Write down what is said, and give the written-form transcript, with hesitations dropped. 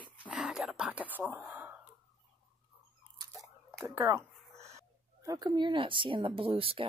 I got a pocket full. Good girl. How come you're not seeing the blue sky?